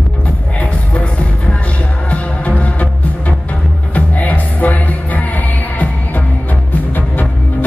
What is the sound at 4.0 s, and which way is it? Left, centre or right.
Music, left.